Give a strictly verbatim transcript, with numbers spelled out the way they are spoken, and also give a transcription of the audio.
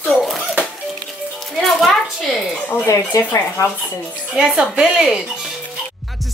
Store. Nina, watch it. Oh, they're different houses. Yeah, it's a village.